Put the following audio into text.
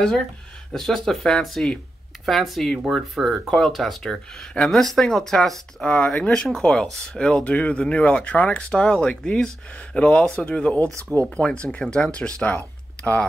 It's just a fancy, fancy word for coil tester. And this thing will test ignition coils. It'll do the new electronic style like these. It'll also do the old school points and condenser style.